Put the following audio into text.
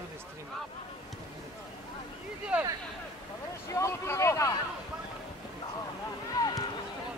Ide! Pa vrši.